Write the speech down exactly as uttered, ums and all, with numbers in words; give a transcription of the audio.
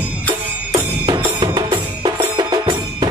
(no speech)